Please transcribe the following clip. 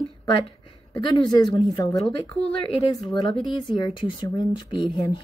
But the good news is when he's a little bit cooler, it is a little bit easier to syringe feed him.